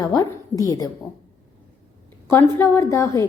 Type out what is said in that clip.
দিয়ে দেব। কর্নফ্লাওয়ার দেওয়া হয়ে।